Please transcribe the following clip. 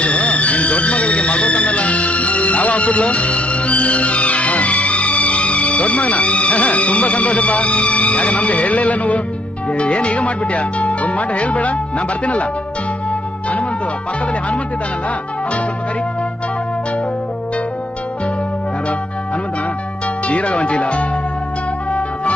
ನಿನ್ ದೊಡ್ಡ ಮಗಳಿಗೆ ಮಗು ತಂದಲ್ಲ, ಯಾವ ಹಾಸ್ಪಿಟ್ಲು? ದೊಡ್ಡ ಮಗನ? ತುಂಬಾ ಸಂತೋಷಪ್ಪ. ಯಾಕೆ ನಮ್ಗೆ ಹೇಳಲೇ ಇಲ್ಲ ನೀವು? ಏನ್ ಈಗ ಮಾಡ್ಬಿಟ್ಯಾ? ಒಂದ್ ಮಾಟ ಹೇಳ್ಬೇಡ, ನಾನ್ ಬರ್ತೀನಲ್ಲ. ಹನುಮಂತು ಪಕ್ಕದಲ್ಲಿ ಹನುಮಂತ ಇದ್ದಾನಲ್ಲ, ಅವನು ಸ್ವಲ್ಪ ಕರಿ. ಯಾರು ಹನುಮಂತನ? ಜೀರಗ ವಂಚಿಲ್ಲ.